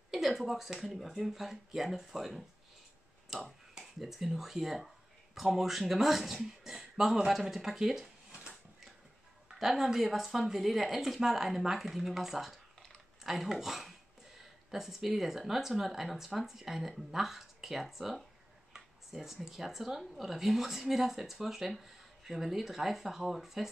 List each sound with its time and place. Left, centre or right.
0.1 s speech: centre
8.3 s a sound: centre
9.6 s speech: centre